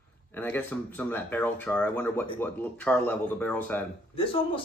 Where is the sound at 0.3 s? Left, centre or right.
Centre.